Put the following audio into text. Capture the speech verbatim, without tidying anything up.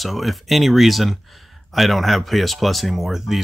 So if any reason I don't have P S Plus anymore, these